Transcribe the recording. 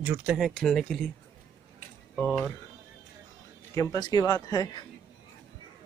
जुटते हैं खेलने के लिए। और कैंपस की बात है।